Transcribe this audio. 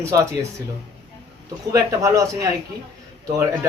380 এসেছিলো, তো খুব একটা ভালো আসেনি আর কি। তো।